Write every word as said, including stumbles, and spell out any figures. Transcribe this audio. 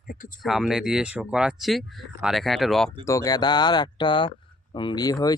সামনে দিয়ে শো করাচ্ছি। আর এখানে একটা রক্ত গেদার একটা ইয়ে হয়েছে।